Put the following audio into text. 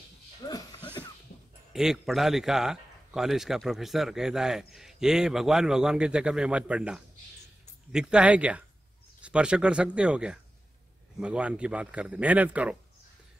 एक पढ़ा लिखा कॉलेज का प्रोफेसर कहता है, ये भगवान भगवान के चक्कर में मत पड़ना, दिखता है क्या, स्पर्श कर सकते हो क्या, भगवान की बात करते, मेहनत करो।